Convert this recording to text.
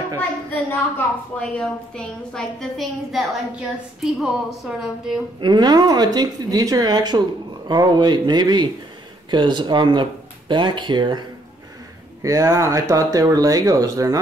Like the knockoff Lego things, like the things that like just people sort of do. No, I think these are actual. Oh wait, maybe because on the back here. Yeah, I thought they were Legos. They're not.